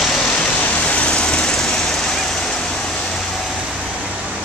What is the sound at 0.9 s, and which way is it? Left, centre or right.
Vehicle, left.